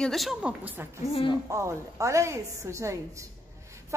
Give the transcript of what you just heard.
Deixa eu mostrar aqui assim, ó. Olha, olha isso, gente.